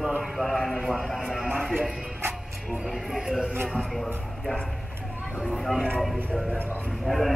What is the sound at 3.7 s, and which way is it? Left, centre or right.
Speech, centre.